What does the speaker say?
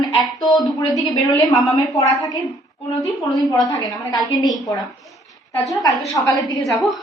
এক তো দুপুরের দিকে বেরোলে মামামের পড়া থাকে, কোনোদিন কোনোদিন পড়া থাকে না, মানে কালকে নেই পড়া, তার জন্য কালকে সকালের দিকে যাব।